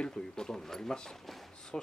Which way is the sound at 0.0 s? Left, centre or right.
Centre.